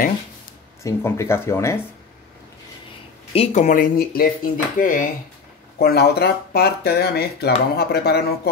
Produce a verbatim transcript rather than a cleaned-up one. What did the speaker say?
Sin complicaciones. Y como les, les indiqué, con la otra parte de la mezcla vamos a preparar unos